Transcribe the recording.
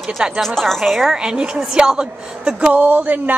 Get that done with our hair, and you can see all the golden